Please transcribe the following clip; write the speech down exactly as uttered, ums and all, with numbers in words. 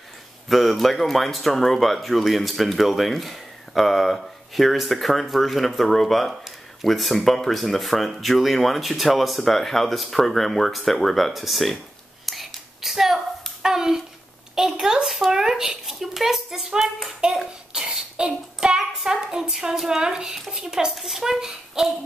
The LEGO Mindstorm robot Julian's been building. Uh, here is the current version of the robot with some bumpers in the front. Julian, why don't you tell us about how this program works that we're about to see? So, um, it goes forward. If you press this one, it, it backs up and turns around. If you press this one, it